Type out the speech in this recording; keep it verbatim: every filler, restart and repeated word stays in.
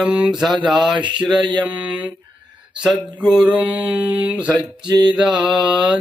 ಸದಾಶ್ರಯಂ ಸದ್ಗುರುಂ ಸಚ್ಚಿದಾ.